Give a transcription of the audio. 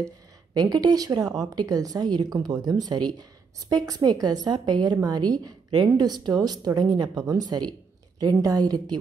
வெங்கடேஸ்வரா ஆப்டிகல்ஸாக இருக்கும் போதும் சரி, ஸ்பெக்ஸ் மேக்கர்ஸாக பெயர் மாறி 2 ஸ்டோர்ஸ் தொடங்கினப்பவும் சரி, 2000.